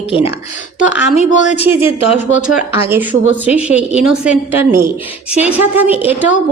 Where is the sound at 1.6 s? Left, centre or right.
Centre.